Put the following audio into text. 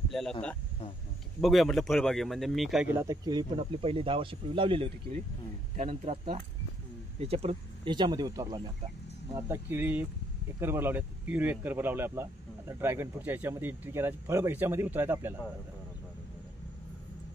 आपल्याला आता बघूया म्हटलं फळबागे. म्हणजे मी काय केलं, आता केळी पण आपली पहिले 10 वर्षापूर्वी लावलेली होती केळी. त्यानंतर आता याच्या परत ह्याच्यामध्ये उतरलो आम्ही आता. मग आता केळी एकरभर लावल्यात, पेरू एकरभर लावलाय आपला. आता ड्रॅगन फ्रूटच्या ह्याच्यामध्ये एंट्री करायची, फळ ह्याच्यामध्ये उतरायचं आपल्याला. बरं बरं बरं.